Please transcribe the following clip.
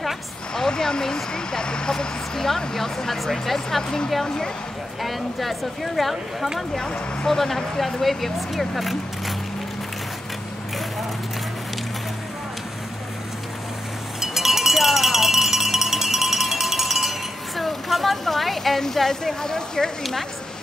Tracks all down Main Street that the public can ski on. We also have some events happening down here. And so if you're around, come on down. Hold on, I have to get out of the way. We have a skier coming. Good job. So come on by and say hi to us here at Remax.